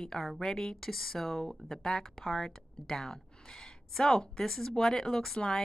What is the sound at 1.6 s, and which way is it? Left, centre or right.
A woman's voice, centre.